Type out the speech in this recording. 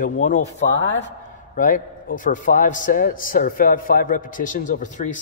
105, right? For 5 sets or five repetitions over 3